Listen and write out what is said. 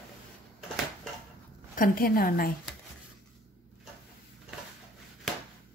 container này.